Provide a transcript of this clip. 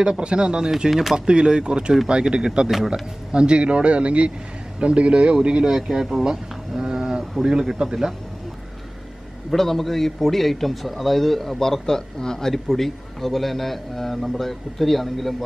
ഇവിടെ പ്രശ്നം എന്താണെന്ന് ചോദിച്ചു കഴിഞ്ഞാൽ 10 കിലോയിൽ കുറച്ചൊരു പാക്കറ്റ് കിട്ടത്തില്ല ഇവിടെ. 5 കിലോയുടെയോ അല്ലെങ്കിൽ 2 കിലോയോ 1 കിലോയൊക്കെ ആയിട്ടുള്ള പൊടികൾ കിട്ടത്തില്ല. ഇവിടെ നമുക്ക് ഈ പൊടി ഐറ്റംസ്, അതായത് വറുത്ത അരിപ്പൊടി, അതുപോലെ തന്നെ നമ്മുടെ കുത്തരി ആണെങ്കിലും.